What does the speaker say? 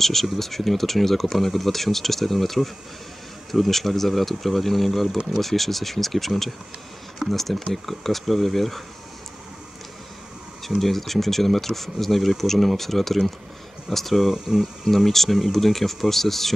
Szczyt w bezpośrednim otoczeniu Zakopanego 2301 metrów. Trudny szlak Zawratu prowadzi na niego albo łatwiejszy ze Świńskiej Przełęczy. Następnie Kasprowy Wierch 1987 metrów z najwyżej położonym obserwatorium astronomicznym i budynkiem w Polsce z